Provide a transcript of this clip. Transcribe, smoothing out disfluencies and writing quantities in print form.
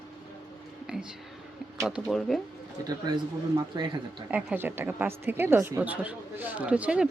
এই যে, কত পড়বে? এটা প্রাইস পড়বে মাত্র 1000 টাকা। 1000 টাকা, 5 থেকে 10 বছর। হচ্ছে যে।